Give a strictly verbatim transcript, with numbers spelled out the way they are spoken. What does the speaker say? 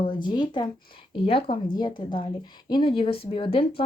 Володієте і як вам діяти далі. Іноді ви собі один план.